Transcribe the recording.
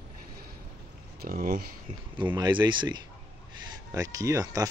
Então, no mais é isso aí. Aqui, ó, tá.